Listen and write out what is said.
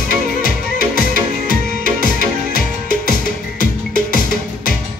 (no speech)